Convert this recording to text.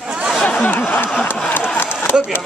That'd be